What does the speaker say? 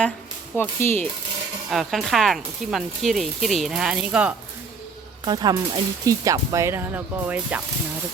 พวกที่ ข้างๆที่มันขี้เหร่ขี้เหร่นะคะ อันนี้ก็ เขาทำอันนี้ที่จับไว้นะคะแล้วก็ไว้จับนะคะทุก